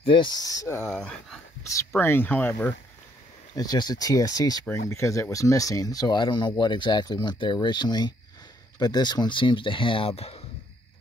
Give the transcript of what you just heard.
This spring, however, is just a TSC spring because it was missing. So I don't know what exactly went there originally, but this one seems to have